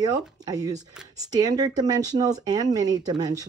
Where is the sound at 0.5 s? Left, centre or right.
Centre.